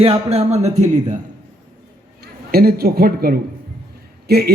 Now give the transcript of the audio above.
એ આપણે આમાં નથી લીધા. એને ચોખવટ કરું કે.